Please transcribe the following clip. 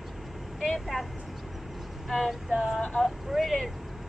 Impact and really.